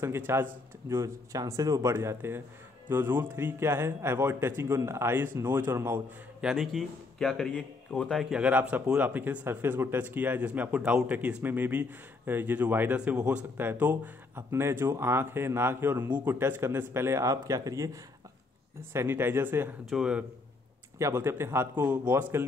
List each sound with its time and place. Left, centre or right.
0.0 s a man's voice: right
0.8 s a man's voice: right
2.0 s a man's voice: right
6.5 s speech: centre
8.1 s speech: centre
8.4 s a man's voice: right
13.6 s speech: right
14.5 s a man's voice: right
17.3 s a man's voice: right
18.8 s a man's voice: right
19.9 s a man's voice: centre
21.0 s a man's voice: right